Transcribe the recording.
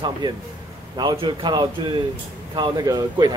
唱片，然后就看到那个柜台。